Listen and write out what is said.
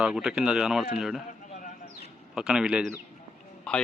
ఆ గుట్ట కింద అది కనబడుతుంది చూడండి, పక్కన విలేజ్లు. ఆ.